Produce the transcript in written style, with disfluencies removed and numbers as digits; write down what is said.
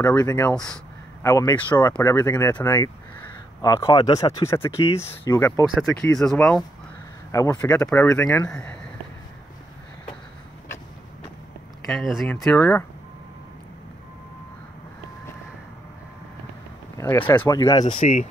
Everything else, I will make sure I put everything in there tonight. Car does have two sets of keys. You will get both sets of keys as well. I won't forget to put everything in. Okay, there's the interior. Like I said, I just want you guys to see.